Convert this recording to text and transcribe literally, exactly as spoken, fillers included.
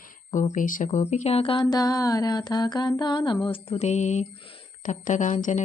ഗോപേശ ഗോപികാകാന്ത രാധാകാന്ത നമോസ്തുതേ. തപ്തകാഞ്ചന.